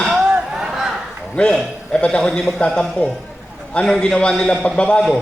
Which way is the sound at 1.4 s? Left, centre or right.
Centre.